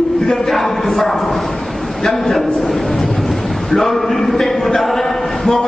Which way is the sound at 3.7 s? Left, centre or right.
Centre.